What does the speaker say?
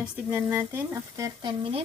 Tignan natin after 10 minutes.